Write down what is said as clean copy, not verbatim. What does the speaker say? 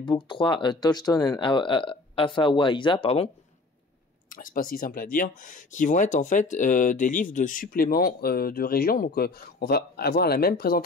Book 3 Touchstone and Afawaisa, pardon. C'est pas si simple à dire, qui vont être en fait des livres de suppléments de région. Donc on va avoir la même présentation.